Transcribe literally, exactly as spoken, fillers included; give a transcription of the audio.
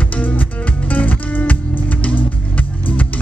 (no speech)